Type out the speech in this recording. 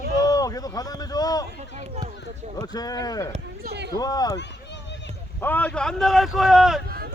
계속 가담해줘. 그렇지. 좋아. 아, 이거 안 나갈 거야.